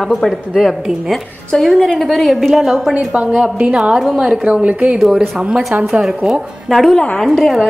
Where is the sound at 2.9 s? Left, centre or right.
Right.